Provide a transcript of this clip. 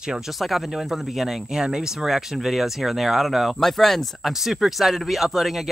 Channel, just like I've been doing from the beginning, and maybe some reaction videos here and there. I don't know. My friends, I'm super excited to be uploading again.